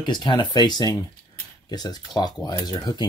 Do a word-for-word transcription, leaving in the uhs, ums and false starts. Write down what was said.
Is kind of facing, I guess that's clockwise or hooking.